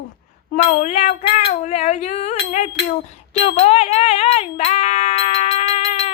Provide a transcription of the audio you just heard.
เมาแล้วข้าวแล้วยืนให้ปลิวจูบโอ้ยเอ้ยเอ้ยบา